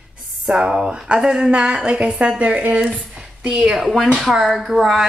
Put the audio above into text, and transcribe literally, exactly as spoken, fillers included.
So other than that, like I said, there is the one car garage.